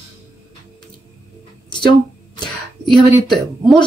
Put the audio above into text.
Все. И говорит, можно.